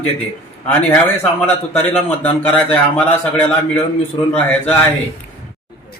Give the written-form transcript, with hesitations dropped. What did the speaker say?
ते आणि ह्यावेळेस आम्हाला तुतारीला मतदान करायचं आहे. आम्हाला सगळ्याला मिळून मिसळून राहायचं आहे.